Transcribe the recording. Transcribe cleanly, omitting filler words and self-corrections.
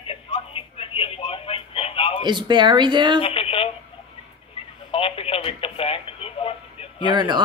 Is Barry there? Officer Victor Frank. You're an